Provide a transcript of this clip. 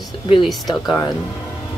Really stuck on.